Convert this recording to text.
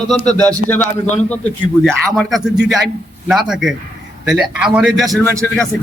গণতন্ত্র দেশ হিসেবে আমি গণতন্ত্র কি বুঝি? আমার কাছে যদি আইন না থাকে তাহলে আমার এই দেশের মানুষের কাছে।